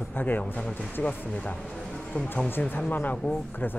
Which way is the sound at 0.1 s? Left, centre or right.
Left.